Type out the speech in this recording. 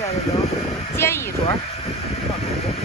这种简易桌。